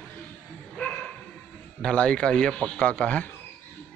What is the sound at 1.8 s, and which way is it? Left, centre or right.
Speech, centre.